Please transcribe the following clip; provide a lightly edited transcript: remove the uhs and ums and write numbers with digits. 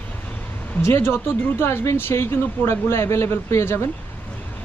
যে যত দ্রুত আসবেন সেই কিন্তু প্রোডাক্টগুলো অ্যাভেলেবেল পেয়ে যাবেন।